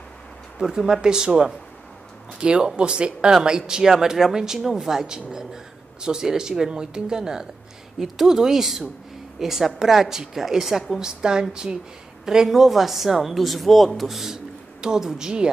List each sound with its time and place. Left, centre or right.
0.6 s a woman's voice: centre